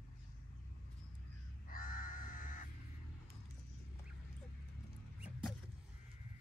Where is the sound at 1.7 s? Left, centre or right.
Left.